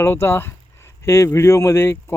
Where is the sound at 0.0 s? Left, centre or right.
Left.